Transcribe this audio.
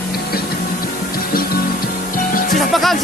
Sisapakang.